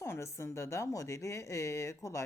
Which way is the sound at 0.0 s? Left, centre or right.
Left.